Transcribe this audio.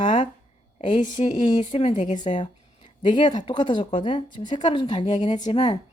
각 ACE 쓰면 되겠어요. 네 개가 다 똑같아졌거든. 지금 색깔은 좀 달리하긴 했지만.